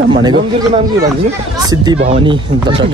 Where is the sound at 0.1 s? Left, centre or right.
Centre.